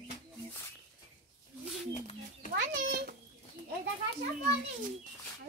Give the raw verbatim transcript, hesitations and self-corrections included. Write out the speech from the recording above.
মনি, এই দেখা মনি।